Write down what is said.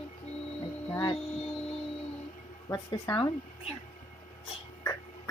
Like that. What's the sound? K.